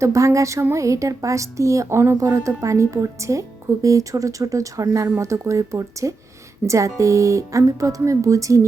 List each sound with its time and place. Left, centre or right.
0.0 s a woman's voice: right